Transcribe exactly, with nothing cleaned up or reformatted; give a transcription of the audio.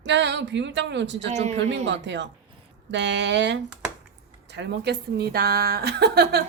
네, 비빔당면 진짜 좀 네. 별미인 것 같아요. 네. 잘 먹겠습니다.